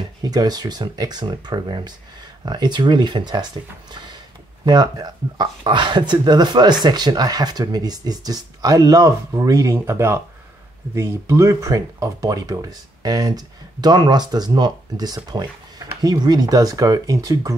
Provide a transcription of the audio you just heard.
He goes through some excellent programs. It's really fantastic. Now, the first section, I have to admit, is just, I love reading about the blueprint of bodybuilders, and Don Ross does not disappoint. He really does go into